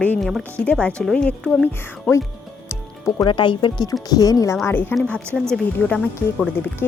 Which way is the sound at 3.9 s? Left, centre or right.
Left.